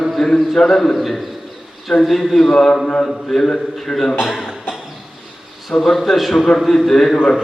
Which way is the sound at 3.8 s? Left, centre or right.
Centre.